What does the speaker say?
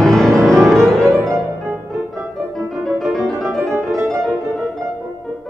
(no speech)